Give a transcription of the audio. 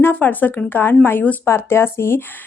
نہ پھڑ سکن کارن مایوس پرتیا سی۔